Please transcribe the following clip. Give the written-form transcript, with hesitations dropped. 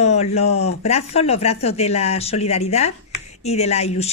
Los brazos de la solidaridad y de la ilusión.